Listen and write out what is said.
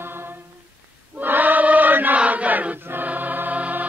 Wabona agarutsa.